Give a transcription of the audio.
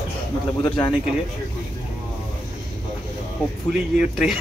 मतलब उधर जाने के लिए। होपफुली ये ट्रेन।